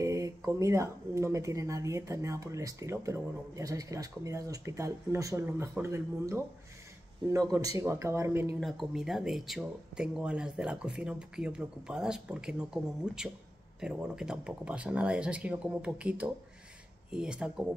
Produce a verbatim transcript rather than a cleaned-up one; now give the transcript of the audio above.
Eh, comida, no me tienen a dieta ni nada por el estilo, pero bueno, ya sabéis que las comidas de hospital no son lo mejor del mundo. No consigo acabarme ni una comida, de hecho tengo a las de la cocina un poquillo preocupadas porque no como mucho, pero bueno, que tampoco pasa nada, ya sabéis que yo como poquito y están como